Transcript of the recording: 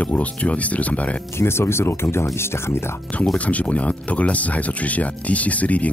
적으로 스튜어디스를 선발해 기내 서비스로 경쟁하기 시작합니다. 1935년 더글라스사에서 출시한 DC-3.